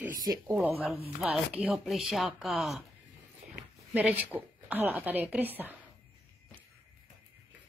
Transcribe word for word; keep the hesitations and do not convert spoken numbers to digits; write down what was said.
Ty jsi ulovil velkýho plišáka. Mirečku, hele, a tady je Krysa.